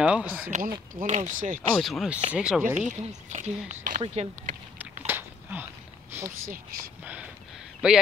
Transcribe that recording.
No? It's 1:06. Oh, it's 1:06 already? Yes, it's freaking 06. But yeah.